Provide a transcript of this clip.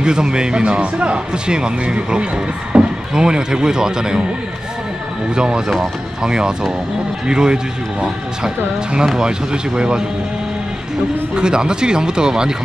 규 선배님이나 코치님 감독님도 그렇고 동원이 형 대구에서 왔잖아요. 오자마자 막 방에 와서 위로해주시고 막 장난도 많이 쳐주시고 해가지고 그 안 다치기 전부터 많이.